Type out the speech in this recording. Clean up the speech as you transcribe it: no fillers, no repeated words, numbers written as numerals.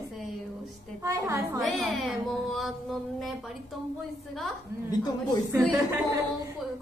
声優をしててですね、もうあのね、バリトンボイスが、バリトンボイス。低い、もう。